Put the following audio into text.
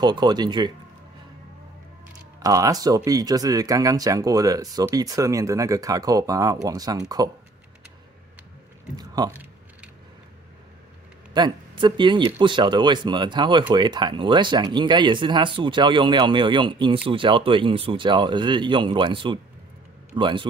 扣进去。啊，手臂就是刚刚讲过的，手臂侧面的那个卡扣，把它往上扣。好，但这边也不晓得为什么它会回弹，我在想应该也是它塑胶用料没有用硬塑胶对硬塑胶，而是用软塑。